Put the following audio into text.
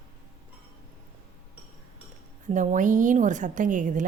அந்த ஒயின்னு ஒரு சத்தம் கேட்குதுல்ல.